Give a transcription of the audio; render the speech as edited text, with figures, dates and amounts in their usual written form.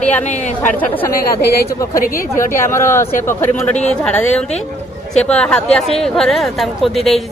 ଆମେ 6:30 ସମୟ ଗାଧେଇ ଯାଇଛୁ ପୋଖରୀକି। ଝିଅଟି ଆମର ସେ ପୋଖରୀ ମୁଣ୍ଡ ଟିକେ ଝାଡ଼ା ଯାଇଛନ୍ତି, ସେ ହାତୀ ଆସି ଘରେ ତାଙ୍କୁ କୁଦି ଦେଇ।